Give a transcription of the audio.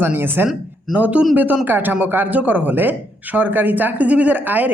জানিয়েছেন, নতুন বেতন কাঠামো কার্যকর হলে সরকারি চাকরিজীবীদের আয়ের